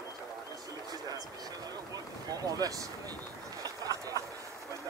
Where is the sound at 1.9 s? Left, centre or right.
Right.